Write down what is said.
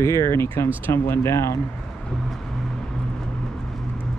Here, and he comes tumbling down.